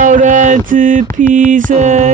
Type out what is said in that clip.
Laurent Pisa.